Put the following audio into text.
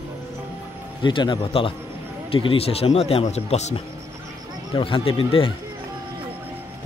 Return अब तल ticketing स्टेसनमा, त्यहाँबाट चाहिँ बसमा, त्यहाँबाट खान्ते पिन्ते।